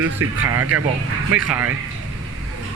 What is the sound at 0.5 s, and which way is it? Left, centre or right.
Speech, right.